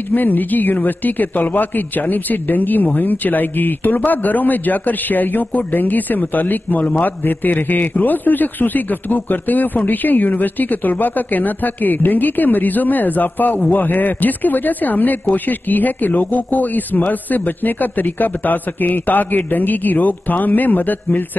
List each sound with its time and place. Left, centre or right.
0.1 s speech: left